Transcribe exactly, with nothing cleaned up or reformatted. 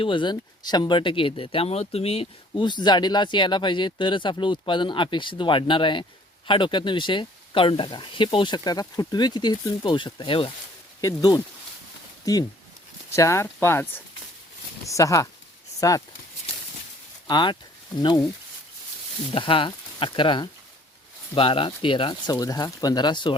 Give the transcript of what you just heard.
वजन शंभर टक्के येतं. त्यामुळं तुम्ही ऊस जाडीलाच यायला पाहिजे तरच आपलं उत्पादन अपेक्षित वाढणार आहे, हा डोक्यातनं विषय काढून टाका. हे पाहू शकता, आता फुटवे किती हे तुम्ही पाहू शकता. हे बघा, हे दोन, तीन, चार, पाच, सहा, सात, आठ, नऊ, दहा, अकरा, बारा, तेरा, चौदा, पंधरा, सोळा.